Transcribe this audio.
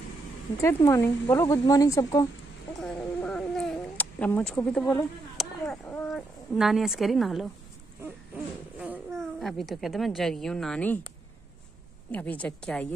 Good morning बोलो, good morning सबको। अब मुझको भी तो बोलो। नानी ऐसे करी नहा लो। अभी तो कहते मैं जगी हूँ नानी, अभी जग के आई है।